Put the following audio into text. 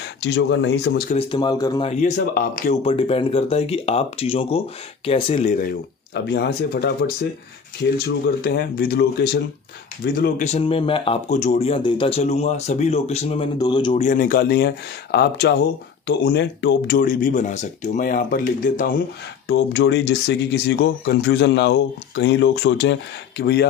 चीज़ों का नहीं समझकर इस्तेमाल करना, ये सब आपके ऊपर डिपेंड करता है कि आप चीज़ों को कैसे ले रहे हो। अब यहाँ से फटाफट से खेल शुरू करते हैं। विद लोकेशन में मैं आपको जोड़ियाँ देता चलूँगा। सभी लोकेशन में मैंने दो दो जोड़ियाँ निकाली हैं। आप चाहो तो उन्हें टॉप जोड़ी भी बना सकते हो। मैं यहाँ पर लिख देता हूँ टॉप जोड़ी, जिससे कि किसी को कन्फ्यूज़न ना हो। कहीं लोग सोचें कि भैया।